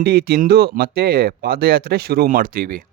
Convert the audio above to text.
ತಿಂದು ಮತ್ತೆ ಪಾದಯಾತ್ರೆ ಶುರು ಮಾಡ್ತೀವಿ.